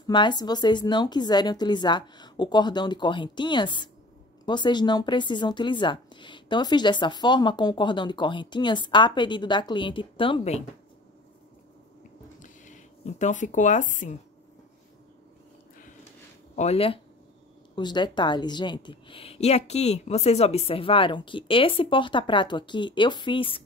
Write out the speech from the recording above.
Mas se vocês não quiserem utilizar o cordão de correntinhas, vocês não precisam utilizar. Então, eu fiz dessa forma com o cordão de correntinhas, a pedido da cliente também. Então, ficou assim. Olha os detalhes, gente. E aqui, vocês observaram que esse porta-prato aqui, eu fiz